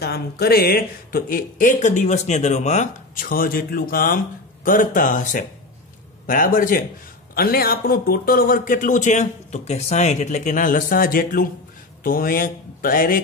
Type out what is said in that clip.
કામ કરે તો એ એક દિવસની અંદરમાં 6 જેટલું કામ કરતા હશે, બરાબર છે? અને આપણું ટોટલ વર્ક કેટલું છે? તો કે 60, એટલે કે ના લસા જેટલું. તો અહીંયા ડાયરેક્ટ.